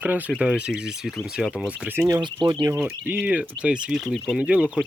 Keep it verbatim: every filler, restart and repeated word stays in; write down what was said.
Воскрес, вітаю всіх зі світлим святом Воскресіння Господнього. І цей світлий понеділок хочу.